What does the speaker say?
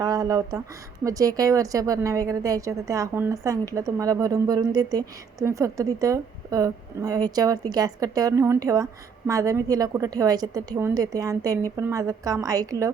आला होता. मग जे काही वरच्या बरण्या वगैरे द्यायच्या होत्या त्या आहोंना सांगितलं, तुम्हाला भरून भरून देते, तुम्ही फक्त तिथं ह्याच्यावरती गॅस कट्ट्यावर नेऊन ठेवा, माझं मी तिला कुठं ठेवायचं तर ठेवून देते. आणि त्यांनी पण माझं काम ऐकलं.